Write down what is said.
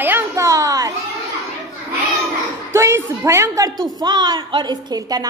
भयंकर। तो इस भयंकर तूफान और इस खेल का नाम।